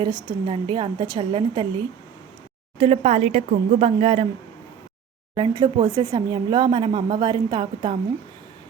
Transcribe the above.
నెరవేరుస్తుందండి. అంత చల్లని తల్లి. భక్తుల పాలిట కొంగు బంగారం. తలంట్లు పోసే సమయంలో మనం అమ్మవారిని తాకుతాము.